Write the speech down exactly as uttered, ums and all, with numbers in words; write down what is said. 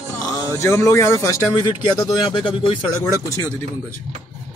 जब हम लोग यहाँ पे first time visit किया था तो यहाँ पे कभी कोई सड़क वड़क कुछ नहीं होती थी पंकज।